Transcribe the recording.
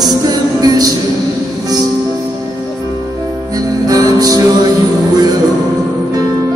Ambitions, and I'm sure you will.